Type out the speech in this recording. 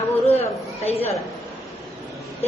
ఊరు కైజాల.